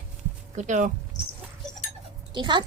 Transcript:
Good girl. กินข้าว.